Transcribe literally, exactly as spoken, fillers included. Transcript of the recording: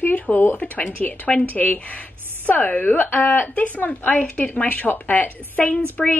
Food haul for twenty twenty. So uh, this month I did my shop at Sainsbury's.